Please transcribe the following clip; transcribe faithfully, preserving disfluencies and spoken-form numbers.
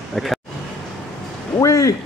Okay. We.